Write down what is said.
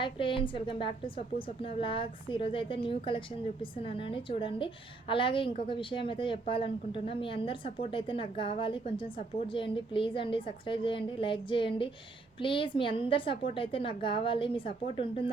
Hi friends, welcome back to Swappu Swapna vlogs. ఈరోజు అయితే new collection చూపిస్తున్నానండి, చూడండి. అలాగే ఇంకొక విషయం అయితే చెప్పాలనుకుంటున్నా, మీ అందరి సపోర్ట్ అయితే నాకు కావాలి. కొంచెం సపోర్ట్ చేయండి ప్లీజ్ అండి. సబ్స్క్రైబ్ చేయండి, లైక్ చేయండి ప్లీజ్. మీ అందరి సపోర్ట్ అయితే నాకు కావాలి. మీ సపోర్ట్ ఉంటుంది.